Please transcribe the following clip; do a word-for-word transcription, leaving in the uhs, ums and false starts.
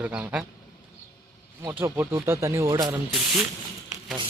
இருக்காங்க. மோட்டரை போட்டு விட்டா தண்ணி ஓட ஆரம்பிச்சிருச்சு.